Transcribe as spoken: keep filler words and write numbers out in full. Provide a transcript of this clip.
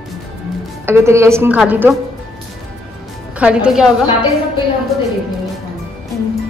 अगर तेरी आइसक्रीम खा ली तो खा ली तो क्या होगा? खाते सब पहले हमको दे देती हूँ।